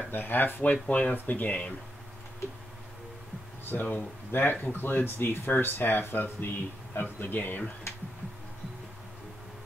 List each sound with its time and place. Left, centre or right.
0.1 s speech: left
0.8 s speech: left
1.1 s speech: left
3.7 s speech: left